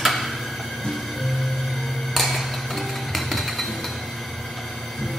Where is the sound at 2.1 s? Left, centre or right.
Centre.